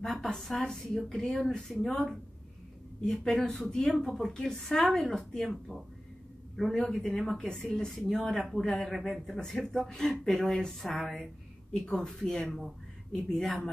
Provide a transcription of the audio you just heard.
Va a pasar si yo creo en el Señor y espero en su tiempo, porque Él sabe los tiempos. Lo único que tenemos que decirle: Señor, apura de repente, ¿no es cierto? Pero Él sabe, y confiemos y pidamos.